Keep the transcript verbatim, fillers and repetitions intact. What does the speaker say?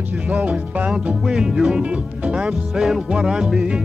She's always bound to win you. I'm saying what I mean.